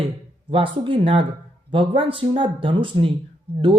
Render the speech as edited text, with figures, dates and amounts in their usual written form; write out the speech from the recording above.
વાસુકી નાગ ભગવાન શિવના ધનુષની દોરી.